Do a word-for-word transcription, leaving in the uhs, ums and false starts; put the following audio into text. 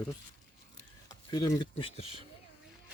Film bitmiştir.